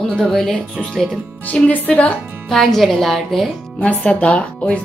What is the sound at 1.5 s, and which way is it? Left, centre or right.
Speech, left.